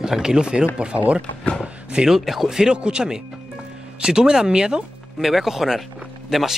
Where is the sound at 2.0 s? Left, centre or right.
Centre.